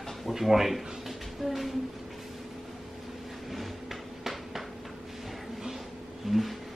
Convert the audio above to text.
What you want to eat?